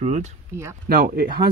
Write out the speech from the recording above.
Road. Yeah. Now, it has